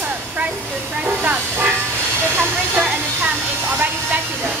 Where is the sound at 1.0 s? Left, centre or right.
Right.